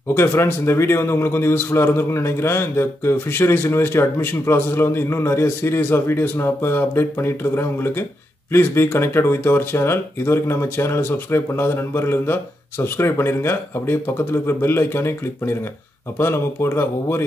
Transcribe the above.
Okay friends, இந்த video வந்து உங்களுக்கு வந்து யூஸ்ஃபுல்லாக இருந்திருக்கும்னு நினைக்கிறேன். இந்த fisheries university admission ப்ராசஸில் வந்து இன்னும் நிறைய series of videos நான் அப்போ அப்டேட் பண்ணிகிட்டு இருக்கிறேன் உங்களுக்கு. Please be connected with our channel. இது வரைக்கும் நம்ம சேனலை சப்ஸ்கிரைப் பண்ணாத நண்பர்கள் இருந்தால் சப்ஸ்கிரைப் பண்ணிடுங்க. அப்படியே பக்கத்தில் இருக்கிற பெல் ஐக்கானே கிளிக் பண்ணிடுங்க. அப்போ தான் நம்ம போடுற ஒவ்வொரு